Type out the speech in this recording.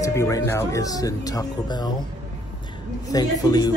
To be right now is in Taco Bell. Thankfully,